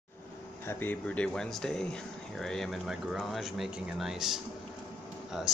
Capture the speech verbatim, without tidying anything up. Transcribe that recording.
Happy Brewday Wednesday. Here I am in my garage making a nice uh,